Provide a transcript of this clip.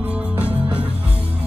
(no speech)